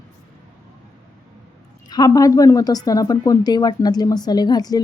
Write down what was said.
हा भात बनवत असताना आपण कोणतेही वाटणातले मसाले घातलेले.